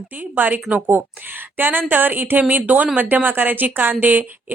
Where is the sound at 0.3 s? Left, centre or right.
Right.